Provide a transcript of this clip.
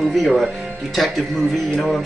Movie or a detective movie, you know what I'm